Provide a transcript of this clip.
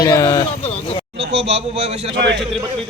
લખો બાબુભાઈ. 36, 32.